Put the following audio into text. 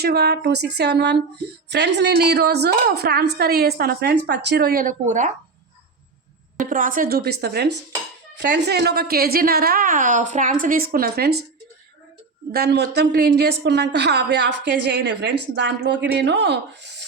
Shiva 2671. Friends, నేను ఈరోజు prawns curry చేస్తాను ఫ్రెండ్స్, పచ్చి రొయ్యల కూర. ప్రాసెస్ చూపిస్తా ఫ్రెండ్స్. ఫ్రెండ్స్, నేను ఒక కేజీన్నర ఫ్రాన్స్ తీసుకున్నా ఫ్రెండ్స్. దాన్ని మొత్తం క్లీన్ చేసుకున్నాక అవి హాఫ్ కేజీ అయినాయి ఫ్రెండ్స్. దాంట్లోకి నేను